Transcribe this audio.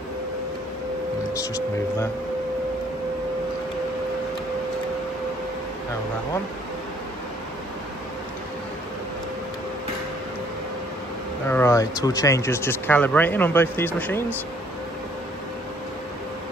Let's just move that. Power that on. Alright, tool changers just calibrating on both these machines.